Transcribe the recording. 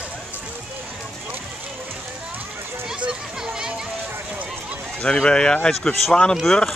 We zijn nu bij IJsclub Zwanenburg.